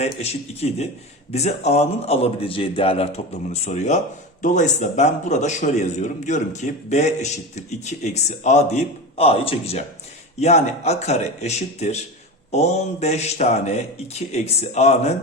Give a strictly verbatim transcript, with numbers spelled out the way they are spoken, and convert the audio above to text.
Eşit iki idi. Bize A'nın alabileceği değerler toplamını soruyor. Dolayısıyla ben burada şöyle yazıyorum. Diyorum ki B eşittir iki eksi A deyip A'yı çekeceğim. Yani A kare eşittir on beş tane iki eksi A'nın.